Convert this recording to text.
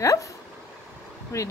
Reading.